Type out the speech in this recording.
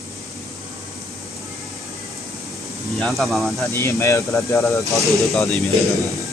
你想干嘛嘛？你也没有给他标那个高度，都高那边了，干嘛？